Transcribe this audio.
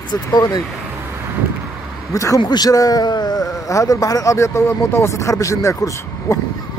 صدقوني قلت لكم كلش هذا البحر الأبيض المتوسط خربش لنا كلش.